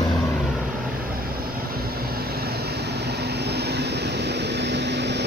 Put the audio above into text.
(no speech)